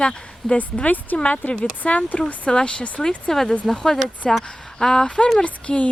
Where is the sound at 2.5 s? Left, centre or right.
Left.